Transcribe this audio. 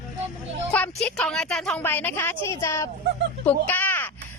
ความคิดของอาจารย์ทองใบนะคะ ที่จะปลูกกล้า